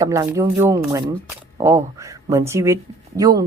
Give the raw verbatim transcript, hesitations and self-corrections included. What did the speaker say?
กำลังยุ่งๆ เหมือน โอ้ เหมือนชีวิตยุ่ง